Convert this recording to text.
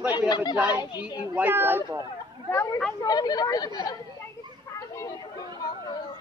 Like we have a giant GE white light bulb. That was so worth it.